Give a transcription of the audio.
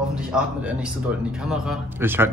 Hoffentlich atmet er nicht so doll in die Kamera. Ich halte